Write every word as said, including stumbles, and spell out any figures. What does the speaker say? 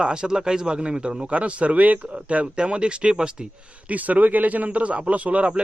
अशातला काहीच भाग नाही मित्रांनो, कारण सर्वे एक त्या त्यामध्ये एक स्टेप असती, ती सर्वे केल्याच्या नंतरच आपला सोलार आपल्या.